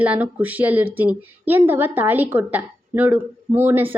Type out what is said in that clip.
ಅನ್ನೋ ಖುಷಿಯಲ್ಲಿರ್ತೀನಿ ಎಂದವ ತಾಳಿ ಕೊಟ್ಟ. ನೋಡು, ಮೂರನೇ.